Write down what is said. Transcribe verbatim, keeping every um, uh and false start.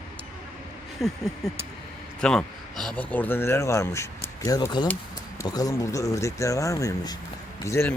Tamam. Aa bak orada neler varmış. Gel bakalım. Bakalım burada ördekler var mıymış? Gidelim.